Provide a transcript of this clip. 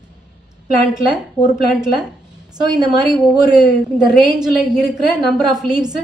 பிளான்ட்டில், ஒரு பிளான்ட்டில். ஸோ இந்த மாதிரி ஒவ்வொரு இந்த ரேஞ்சில் இருக்கிற number of leaves.